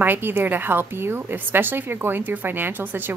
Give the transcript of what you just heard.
Might be there to help you, especially if you're going through financial situations.